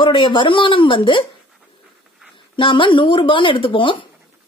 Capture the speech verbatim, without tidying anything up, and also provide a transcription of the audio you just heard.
அவருடைய வருமானம் வந்து நாம நூறு ரூபான்னு எடுத்துப்போம்.